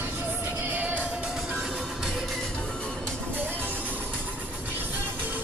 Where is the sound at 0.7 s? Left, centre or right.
Right.